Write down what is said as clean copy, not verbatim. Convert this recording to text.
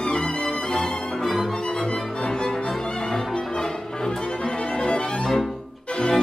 (no speech)